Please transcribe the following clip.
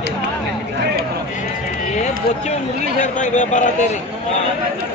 ये बच्चे मुर्गी शेर व्यापार आते रे।